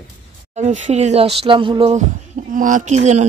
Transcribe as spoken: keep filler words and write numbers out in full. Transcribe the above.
আমি ফিরে আসলাম হলো মা কি যেন।